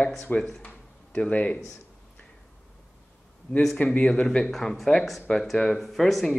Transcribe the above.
With delays. This can be a little bit complex, but first thing